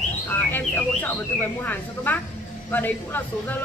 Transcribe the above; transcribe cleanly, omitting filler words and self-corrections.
Em sẽ hỗ trợ và tư vấn mua hàng cho các bác. Và đấy cũng là số Zalo.